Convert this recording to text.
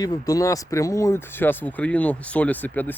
До нас прямують зараз в Україну Соліси 50.